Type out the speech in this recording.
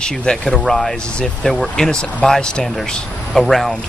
Issue that could arise is if there were innocent bystanders around.